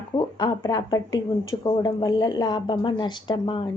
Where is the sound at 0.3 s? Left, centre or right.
Centre.